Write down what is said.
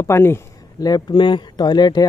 पानी, लेफ्ट में टॉयलेट है।